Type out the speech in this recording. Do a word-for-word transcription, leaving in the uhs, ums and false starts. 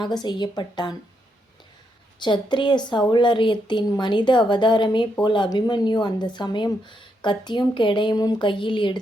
செய்யப்பட்டான். க்ஷத்திரிய சௌர்யத்தின் மனித அவதாரமே போல் அபிமன்யு அந்தச் சமயம் கத்தியும் கேடயமும் கையில் எடுத்து.